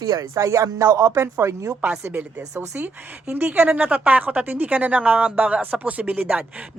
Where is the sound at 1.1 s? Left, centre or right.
Right.